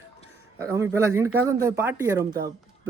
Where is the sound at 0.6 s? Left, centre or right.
Centre.